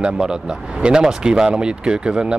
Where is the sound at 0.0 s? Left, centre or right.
Centre.